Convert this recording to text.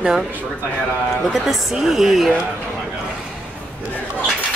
No. Look at the sea.